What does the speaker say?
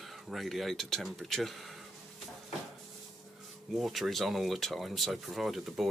Radiator temperature. Water is on all the time, so provided the